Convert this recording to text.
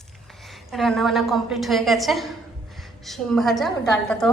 রান্নাবান্না কমপ্লিট হয়ে গেছে। শিম ভাজা, ডালটা তো।